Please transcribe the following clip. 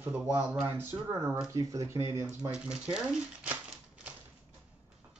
For the Wild, Ryan Suter, and a rookie for the Canadiens, Mike McCarron.